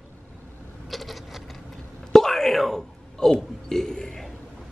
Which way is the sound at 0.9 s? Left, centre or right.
Centre.